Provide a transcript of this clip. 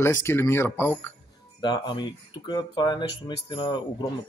Левски елиминира ПАОК. Да, ами тук това е нещо наистина огромна.